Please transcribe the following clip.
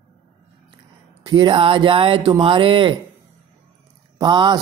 फिर आ जाए तुम्हारे पास।